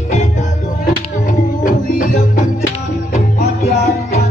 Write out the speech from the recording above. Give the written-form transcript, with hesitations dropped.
Iya.